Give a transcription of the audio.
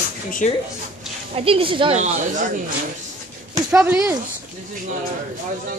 You serious? I think this is ours. No, this isn't ours. This probably is. This is not ours. Ours.